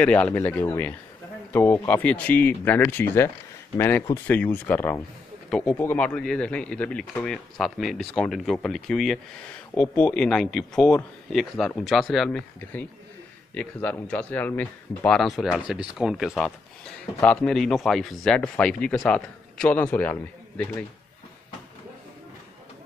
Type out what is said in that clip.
रियाल में लगे हुए हैं। तो काफ़ी अच्छी ब्रांडेड चीज़ है, मैंने खुद से यूज़ कर रहा हूँ। तो ओप्पो के मॉडल ये देख लें, इधर भी लिखे हुए हैं, साथ में डिस्काउंट इनके ऊपर लिखी हुई है। ओप्पो A94 1049 रियाल में, देखें 1049 रियाल में, 1200 रियाल से डिस्काउंट के साथ। साथ में Reno 5Z 5G के साथ 1400 रियाल में, देख लें।